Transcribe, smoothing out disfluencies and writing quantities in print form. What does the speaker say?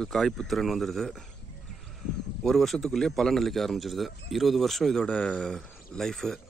காய்ப்பு திறன் வந்துடுது. ஒரு வருஷத்துக்குள்ளேயே பலன் அளிக்க ஆரம்பிச்சிருது. 20 வருஷம் இதோட லைஃபு.